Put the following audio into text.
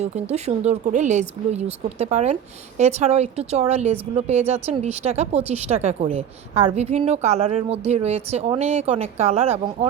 কিন্তু সুন্দর করে লেসগুলো ইউজ করতে পারেন। এছাড়াও একটু চড়া লেসগুলো পেয়ে যাচ্ছেন 20 টাকা 25 টাকা করে। আর বিভিন্ন কালারের মধ্যে রয়েছে অনেক অনেক কালার এবং।